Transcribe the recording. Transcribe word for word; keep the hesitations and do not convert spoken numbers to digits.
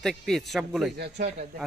প্রত্যেক পিস সবগুলোই। ছয়টা।